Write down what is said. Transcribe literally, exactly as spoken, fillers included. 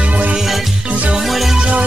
Nze omulenzi.